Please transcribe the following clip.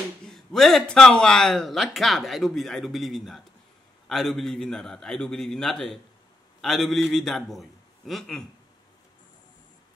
Wait a while. That can't be. I don't believe in that. I don't believe in that. I don't believe in that. Eh? I don't believe in that, boy.